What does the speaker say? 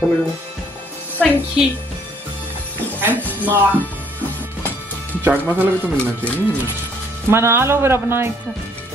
Thank you. Chaat masala भी तो मिलना चाहिए ना। बना लो फिर अपना एक।